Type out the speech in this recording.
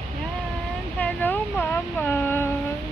Yan. Hello, Mama.